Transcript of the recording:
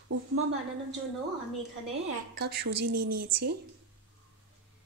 উপমা বানানোর জন্য আমি এখানে 1 কাপ সুজি নিয়ে নিয়েছি।